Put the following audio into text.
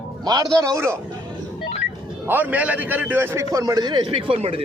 ಮಾಡಿದವ್ರು ಅವರು. ಅವ್ರ ಮೇಲಧಿಕಾರಿ DSPಗೆ ಫೋನ್ ಮಾಡಿದೀನಿ, SPಗೆ ಫೋನ್ ಮಾಡಿದೀನಿ.